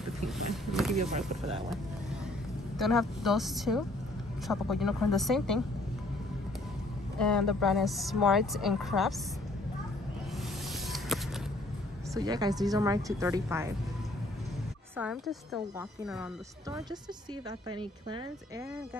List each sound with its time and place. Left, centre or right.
0.7 s vehicle: centre
0.9 s speech: right
2.8 s speech: centre
7.2 s speech: centre
12.1 s speech: centre
15.0 s speech: centre
17.5 s speech: centre